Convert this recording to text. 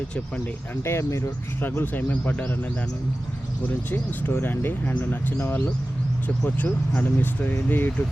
చెప్పండి. అంటే మీరు స్ట్రగుల్స్ ఏమేమి పడ్డారనే దాని గురించి స్టోరీ అండి. అండ్ నచ్చిన వాళ్ళు చెప్పొచ్చు. అండ్ మీ స్టోరీ ఇది యూట్యూబ్.